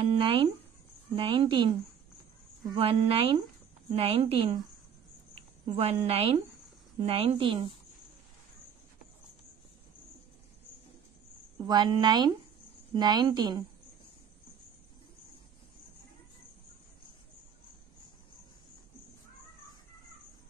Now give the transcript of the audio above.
9 19 1 9 19 1 9 19 1 9 19.